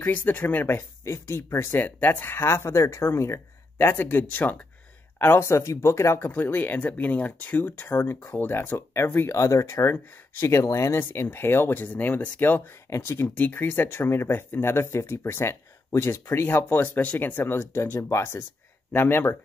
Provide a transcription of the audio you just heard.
Increases the turn meter by 50%. That's half of their turn meter. That's a good chunk. And also, if you book it out completely, it ends up being a 2-turn cooldown. So every other turn, she can land this Impale, which is the name of the skill, and she can decrease that turn meter by another 50%, which is pretty helpful, especially against some of those dungeon bosses. Now remember,